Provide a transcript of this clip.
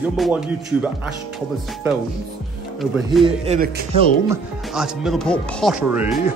Number one YouTuber, Ash Thomas Films, over here in a kiln at Middleport Pottery.